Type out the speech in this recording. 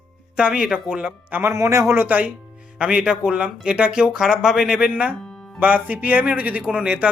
তা আমি এটা করলাম, আমার মনে হলো তাই আমি এটা করলাম। এটা কেউ খারাপভাবে নেবেন না, বা সিপিআইএমেরও যদি কোনো নেতা।